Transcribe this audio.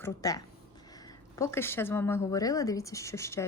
Круте. Поки ще з вами говорила, дивіться, що ще.